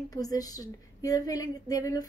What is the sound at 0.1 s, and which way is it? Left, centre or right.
A woman's voice, centre.